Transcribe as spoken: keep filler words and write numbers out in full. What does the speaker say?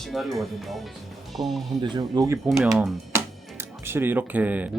시나리오가 지금 나오고 있습니다. 어, 근데 지금 여기 보면 확실히 이렇게.